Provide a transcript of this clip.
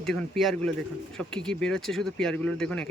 দেখুন পেয়ারগুলো দেখুন সব কী কী বেরোচ্ছে, শুধু পেয়ারগুলো দেখুন। এক।